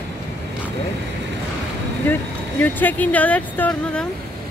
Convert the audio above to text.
You check in the other store, no down?